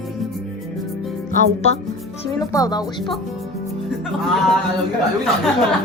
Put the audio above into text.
아, 오빠? 지민 오빠 나오고 싶어? 아, 여기가 여기다.